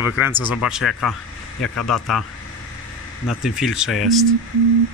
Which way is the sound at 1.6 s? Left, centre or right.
Left.